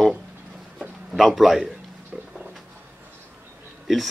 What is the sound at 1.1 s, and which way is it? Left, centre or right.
Speech, centre.